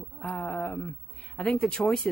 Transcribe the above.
I think the choices